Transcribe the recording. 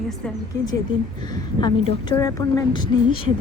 গেছে আর কি। যেদিন আমি ডক্টর অ্যাপয়েন্টমেন্ট নিই সেদিন।